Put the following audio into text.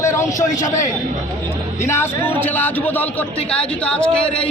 অংশ হিসাবে দিনাজপুর জেলা যুবদল কর্তৃক আয়োজিত আজকের এই